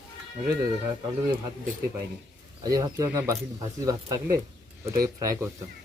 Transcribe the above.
ওটাই তো, কালকে তো ভাত দেখতে পাইনি। আজকে ভাবছিলাম না বাসি ভাত থাকলে ওটাকে ফ্রাই করতাম।